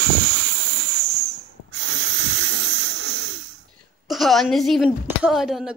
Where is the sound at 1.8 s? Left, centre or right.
Right.